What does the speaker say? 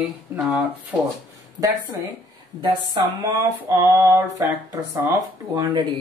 304. That's why the sum of all factors of 200.